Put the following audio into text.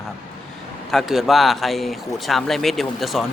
ครับ ถ้าเกิดว่าใครขูดชามไล่เม็ดเดี๋ยวผมจะสอน